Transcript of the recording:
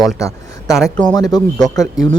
দলটা। তারেক রহমান এবং ডক্টর ইউনূস।